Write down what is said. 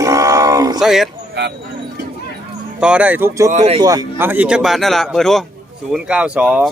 21 ครับ ต่อได้ทุกชุดทุกตัวเอาอีกจักบาทนั่นแหละเบอร์โทร 092